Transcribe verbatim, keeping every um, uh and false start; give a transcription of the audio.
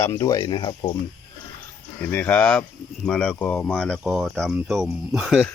ตำด้วยนะครับ ผม เห็นไหมครับมะละกอมะละกอตำส้ม